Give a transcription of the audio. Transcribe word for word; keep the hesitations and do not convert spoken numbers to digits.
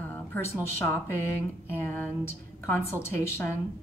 Uh, personal shopping and consultation.